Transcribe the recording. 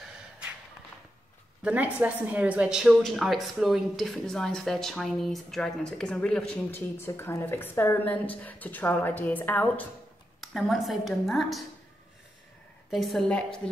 The next lesson here is where children are exploring different designs for their Chinese dragons. It gives them a really opportunity to kind of experiment, to trial ideas out. And once they've done that, they select the